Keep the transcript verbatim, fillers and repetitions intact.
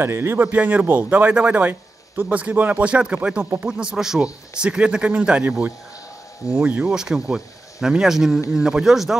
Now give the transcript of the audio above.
Либо пионербол. Давай, давай, давай. Тут баскетбольная площадка, поэтому попутно спрошу. Секретный комментарий будет. Ой, ёшкин кот. На меня же не, не нападешь, да?